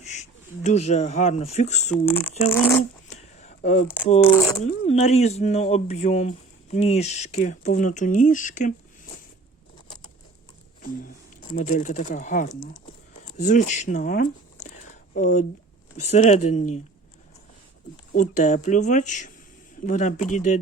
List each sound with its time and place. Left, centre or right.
0.0 s speech: left
2.0 s speech: centre
3.1 s a sound: left
4.2 s speech: centre
4.6 s speech: left
11.0 s speech: left
18.1 s speech: left